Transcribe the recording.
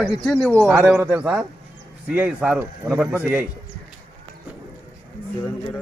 ఇచ్చి నువ్వు సార్ ఎవరో తెలుసా? CI sir, Wanaparthy CI.